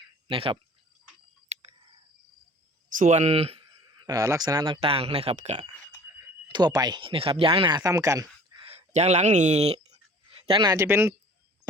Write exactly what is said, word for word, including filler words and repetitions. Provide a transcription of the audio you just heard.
นะครับ ส่วน เอ่อลักษณะต่างๆนะครับก็ ทั่วไปนะครับยางหนาซ้ำกัน ยางหลังนี่ ยางหนาจะเป็น